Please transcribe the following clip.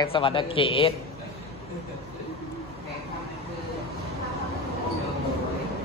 ສະຫວັນນະເຂດ.